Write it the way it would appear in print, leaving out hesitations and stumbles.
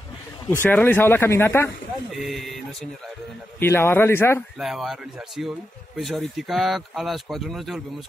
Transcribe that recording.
¿Usted ha realizado la caminata? No, señor, la verdad no la ¿Y la va a realizar? La va a realizar, sí, hoy. Pues ahorita a las 4 nos devolvemos.